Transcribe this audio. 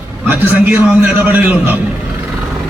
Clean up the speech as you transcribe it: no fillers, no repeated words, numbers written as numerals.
മറ്റ് സങ്കീർണമാകുന്ന ഇടപെടലുകളുണ്ടാകും.